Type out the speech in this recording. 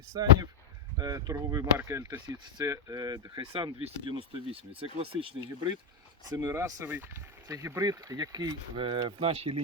Хайсанів торгової марки Альтасід, це Хайсан 298. Це класичний гібрид, семирасовий. Це гібрид, який в нашій лінії.